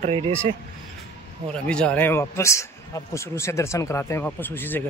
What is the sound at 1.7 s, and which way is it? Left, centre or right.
Speech, centre.